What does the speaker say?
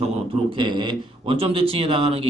적어놓도록 해. 원점 대칭에 해당하는 게.